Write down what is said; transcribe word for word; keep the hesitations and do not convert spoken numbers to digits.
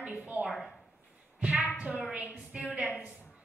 Before, capturing students.